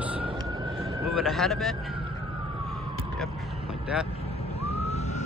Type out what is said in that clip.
Move it ahead a bit. Yep, like that.